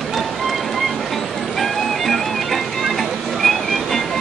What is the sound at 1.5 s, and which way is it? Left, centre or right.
Music, centre.